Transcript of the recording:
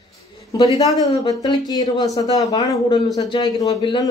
ಬರಿದಾದ ಬತ್ತಳಿಕೆ ಇರುವ, ಸದಾ ಬಾಣ ಹೂಡಲು ಸಜ್ಜಾಗಿರುವ ಬಿಲ್ಲನ್ನು.